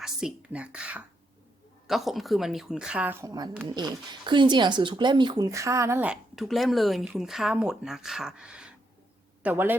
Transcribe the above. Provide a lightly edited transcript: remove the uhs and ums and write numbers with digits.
สสิกนะคะ ก็คงคือมันมีคุณค่าของมันนั่นเอง คือจริงๆหนังสือทุกเล่มมีคุณค่านั่นแหละ ทุกเล่มเลยมีคุณค่าหมดนะคะ แต่ว่าเล่ม